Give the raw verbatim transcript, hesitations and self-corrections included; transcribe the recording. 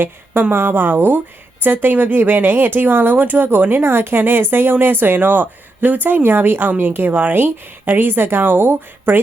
မမားပါဘူး။ကြက်သိမ့်မပြေပဲနဲ့တရွာလုံးအတွက်ကိုအနစ်နာခံတဲ့ဇာတ်ရုပ်နဲ့ဆိုရင်တော့လူကြိုက်များပြီးအောင်မြင်ခဲ့ပါတယ်။အဲဒီဇာတ်ကားကိုပရိ